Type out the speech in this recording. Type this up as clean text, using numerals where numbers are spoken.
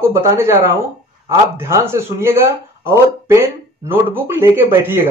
बताने जा रहा हूं, आप ध्यान से सुनिएगा और पेन नोटबुक लेके बैठिएगा।